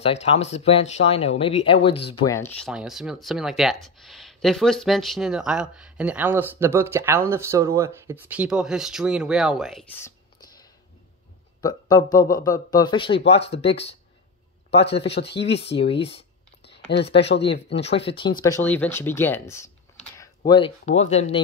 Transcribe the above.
Like Thomas's Branch Line, or maybe Edward's Branch Line, or something like that. They first mentioned in the book, The Island of Sodor, its people, history, and railways. But officially brought to the official TV series in the 2015 special, The Adventure Begins, where one of them named.